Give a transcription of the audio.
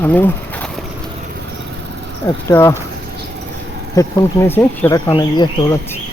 আমি একটা হেডফোন কিনেছি, সেটা কানে দিয়ে দৌড়াচ্ছি।